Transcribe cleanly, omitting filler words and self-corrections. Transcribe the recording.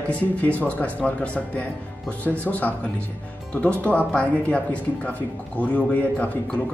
किसी भी face wash का इस्तेमाल कर सकते हैं, उससे इसको साफ़ कर लीजिए। तो दोस्तों आप पाएंगे कि आपकी स्किन काफ़ी गोरी हो गई है, काफ़ी ग्लो।